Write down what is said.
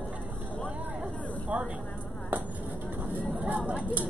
Army.